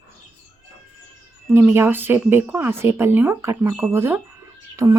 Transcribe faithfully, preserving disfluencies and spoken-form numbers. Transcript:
ನಿಮಗೆ ಯಾವ ಶೇಪ್ ಬೇಕೋ ಆ ಶೇಪಲ್ಲಿ ನೀವು ಕಟ್ ಮಾಡ್ಕೋಬೋದು. ತುಂಬ.